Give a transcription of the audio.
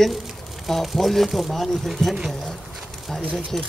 볼일도 많이 될 텐데 이렇게.